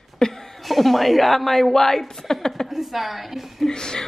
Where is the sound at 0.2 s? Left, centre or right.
Left.